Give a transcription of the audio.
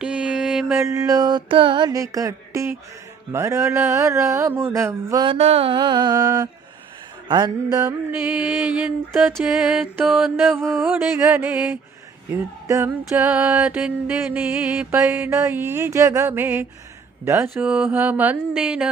మెల్లో తాళి కట్టి మరలా రాముడవ్వనా. అందం నీ ఇంత చేస్తోంద ఊడిగనే, యుద్ధం చాటింది నీ పైన ఈ జగమే, దాసోహమందిన.